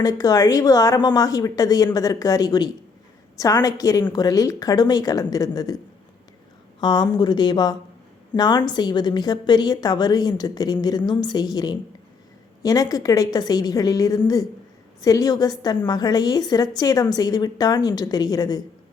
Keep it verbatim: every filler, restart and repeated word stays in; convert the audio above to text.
அவனுக்கு அழிவு ஆரம்பமாகிவிட்டது என்பதற்கு அறிகுறி. சாணக்கியரின் குரலில் கடுமை கலந்திருந்தது. ஆம் குருதேவா, நான் செய்வது மிகப்பெரிய தவறு என்று தெரிந்திருந்தும் செய்கிறேன். எனக்கு கிடைத்த செய்திகளிலிருந்து செல்யூகஸ் தன் மகளையே சிரச்சேதம் செய்துவிட்டான் என்று தெரிகிறது.